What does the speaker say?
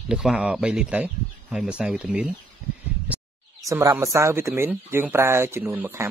លើខ្វះ3លីត្រទៅហើយម្សៅវីតាមីនសម្រាប់ម្សៅវីតាមីនយើងប្រើចំនួន1ខាំ។